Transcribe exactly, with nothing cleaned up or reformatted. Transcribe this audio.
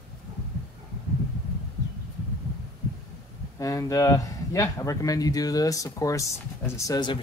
And, uh, yeah, I recommend you do this. Of course, as it says, every